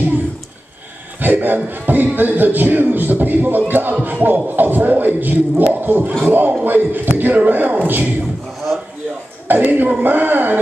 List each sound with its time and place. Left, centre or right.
1.2 s a man's voice: right
9.5 s a man's voice: right